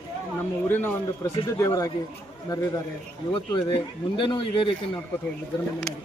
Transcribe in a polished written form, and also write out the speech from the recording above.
ನಮ್ಮ ಊರಿನ ಒಂದು ಪ್ರಸಿದ್ಧ ದೇವರಾಗಿ ಮೆರೆದಿದ್ದಾರೆ. ಇವತ್ತು ಇದೆ, ಮುಂದೆನೂ ಇದೇ ರೀತಿ ನಡ್ಕೋತ ಹೋಗಿ ವಿಜೃಂಭಣೆ.